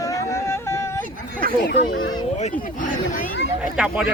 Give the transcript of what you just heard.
โอ้โห จับบอล